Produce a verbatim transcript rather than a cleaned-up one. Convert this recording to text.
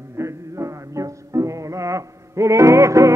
Nella mia scuola.